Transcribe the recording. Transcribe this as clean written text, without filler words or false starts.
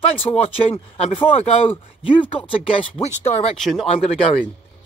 Thanks for watching, and before I go, you've got to guess which direction I'm going to go in.